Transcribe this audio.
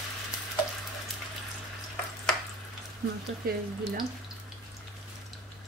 মাছটা পেঁয়াজ দিলাম।